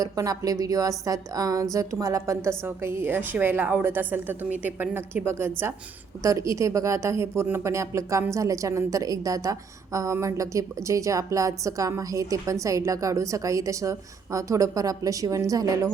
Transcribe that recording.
पण आपले व्हिडिओ असतात. जर तुम्हाला पण तसं काही शिवायला आवडत असेल तर तुम्ही ते पण नक्की बघत जा. तर इथे बघा, आता हे पूर्णपणे आपलं काम झाल्याच्या नंतर एकदा आता म्हटलं की जे जे आपलं आजचं काम आहे ते पण साईडला काढू. सकाळी तसं थोडंफार आपलं शिवण झालेलं.